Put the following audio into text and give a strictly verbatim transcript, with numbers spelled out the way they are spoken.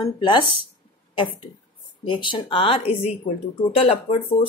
Plus F two. Reaction R is equal to total upward force.